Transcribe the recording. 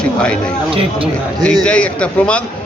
পাই নাই। এইটাই একটা প্রমাণ।